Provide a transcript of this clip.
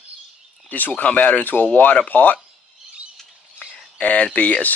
This will come out into a wider pot and be a